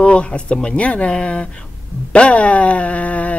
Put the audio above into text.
Hasta mañana. Bye.